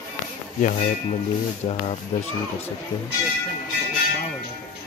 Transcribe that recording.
यहाँ एक मंदिर है जहाँ आप दर्शन कर सकते हैं।